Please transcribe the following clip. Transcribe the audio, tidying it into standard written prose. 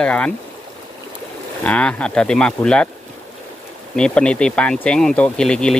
Kawan. Nah, ada timah bulat. Ini peniti pancing untuk kili-kili.